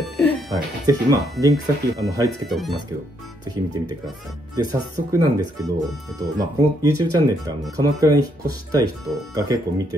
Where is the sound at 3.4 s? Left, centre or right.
Right.